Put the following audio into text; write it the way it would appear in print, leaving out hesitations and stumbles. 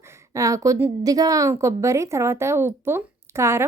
కొద్దిగా కొబ్బరి, తర్వాత ఉప్పు, కారం.